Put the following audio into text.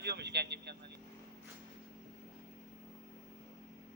Diyormuş kendi mükemmel.